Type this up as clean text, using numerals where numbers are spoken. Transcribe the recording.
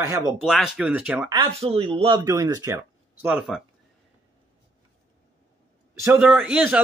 I have a blast doing this channel. I absolutely love doing this channel. It's a lot of fun. So there is